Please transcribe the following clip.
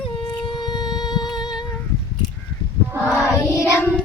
ആയിരം.